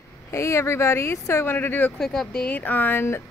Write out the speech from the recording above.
Hey everybody, so I wanted to do a quick update on